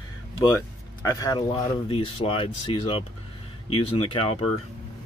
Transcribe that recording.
But I've had a lot of these slides seize up using the caliper.